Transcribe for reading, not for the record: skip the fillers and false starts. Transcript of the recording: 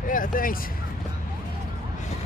Yeah, thanks.